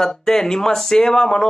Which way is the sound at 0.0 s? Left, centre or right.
Centre.